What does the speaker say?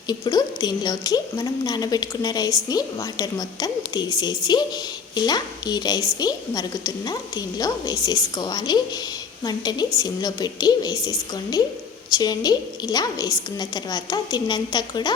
ఇప్పుడు దీనిలోకి మనం నానబెట్టుకున్న రైస్ని వాటర్ మొత్తం తీసేసి ఇలా ఈ రైస్ని మరుగుతున్న దీనిలో వేసేసుకోవాలి. మంటని సిమ్లో పెట్టి వేసేసుకోండి. చూడండి, ఇలా వేసుకున్న తర్వాత దీన్నంతా కూడా.